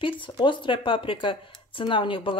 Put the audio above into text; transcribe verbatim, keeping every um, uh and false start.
Острая паприка. Цена у них была